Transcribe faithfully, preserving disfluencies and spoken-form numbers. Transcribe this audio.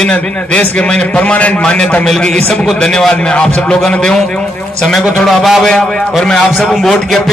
देश के महीने परमानेंट मान्यता मिल गई। इस सबको धन्यवाद मैं आप सब लोगों ने दूं। समय को थोड़ा अभाव है और मैं आप सब वोट की।